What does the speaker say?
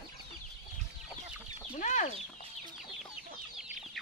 Buna.